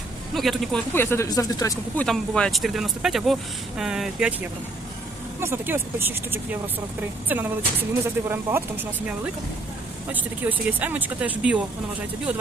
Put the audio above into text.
Ну, я тут ніколи не купую, я завжди в турецькому купую, там буває 4,95 або 5 євро. Можна такі ось купити 6 штучок євро 43. Це на невеличку сім'ю. Ми завжди беремо багато, тому що у нас сім'я велика. Бачите, такі ось є емочка теж біо, воно вважається біо.